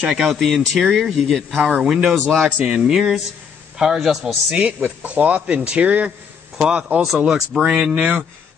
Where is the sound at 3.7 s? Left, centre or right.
Centre.